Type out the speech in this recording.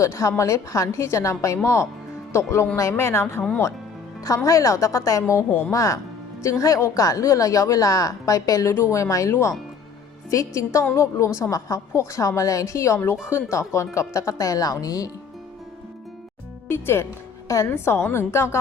กิดทำเมล็ดพันธุ์ที่จะนำไปมอบ ตกลงในแม่น้ำทั้งหมด ทำให้เหล่าตั๊กแตนโมโหมาก จึงให้โอกาสเลื่อนระยะเวลาไปเป็นฤดูใบไม้ร่วง ฟิกจึงต้องรวบรวมสมัครพรรคพวกชาวแมลงที่ยอมลุกขึ้นต่อกรกับตั๊กแตนเหล่านี้ ที่ 7 แอนท์ 219